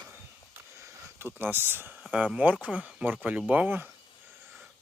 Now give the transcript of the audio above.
Тут у нас морква, морква Любава.